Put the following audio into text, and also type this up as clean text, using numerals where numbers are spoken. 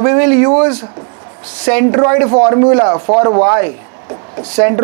We will use centroid formula for y.